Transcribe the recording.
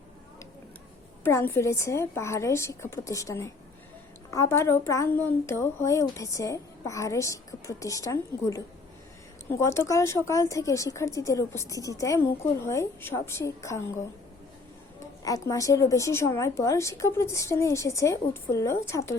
প্রাণ ফিরেছে পাহাড়ের শিক্ষা প্রতিষ্ঠানে। আবারও প্রাণবন্ত হয়ে উঠেছে পাহাড়ের শিক্ষা প্রতিষ্ঠানগুলো। গতকাল সকাল থেকে শিক্ষার্থীদের উপস্থিতিতে মুখর হয় সব শিক্ষাঙ্গন। এক মাসেরও বেশি সময় পর শিক্ষা প্রতিষ্ঠানে এসেছে উৎফুল্ল ছাত্র।